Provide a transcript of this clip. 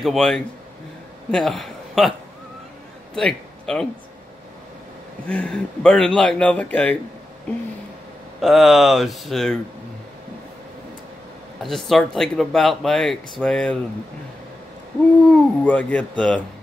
Wings. Now, my tongue's burning like Novocaine. Oh, shoot. I just start thinking about my ex, man. And, ooh, I get the.